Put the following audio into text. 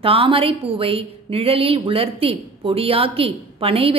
தாமரை பூவை நிழலில் உலர்த்தி பொடியாக்கி பனை.